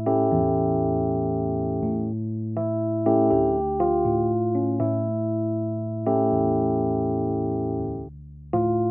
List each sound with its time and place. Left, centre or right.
0.0 s music: centre
2.6 s electric piano: left
6.0 s music: centre
8.5 s music: centre